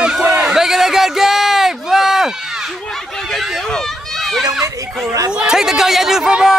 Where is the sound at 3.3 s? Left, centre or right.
Centre.